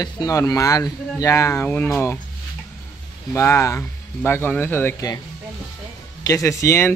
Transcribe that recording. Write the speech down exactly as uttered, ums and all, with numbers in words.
Es normal, ya uno va, va con eso de que, que se siente.